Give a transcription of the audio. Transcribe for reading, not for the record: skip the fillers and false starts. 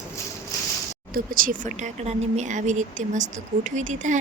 તો પછી ફટાકડાને મેં આવી રીતે મસ્ત ગોઠવી દીધા.